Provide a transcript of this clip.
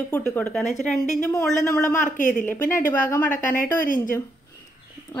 കൂട്ടി കൊടുക്കാന്ന് വെച്ചാൽ 2 ഇഞ്ച് മുകളിൽ നമ്മൾ മാർക്ക് ചെയ്തില്ലേ, പിന്നെ അടിഭാഗം മടക്കാനായിട്ട് 1 ഇഞ്ചും.